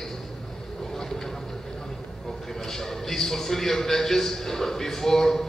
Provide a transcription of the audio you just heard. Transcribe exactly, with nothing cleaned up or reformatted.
Okay, mashallah. Please fulfill your pledges before.